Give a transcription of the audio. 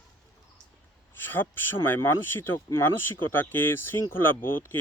সব সময় মানসিকতাকে, শৃঙ্খলা বোধকে।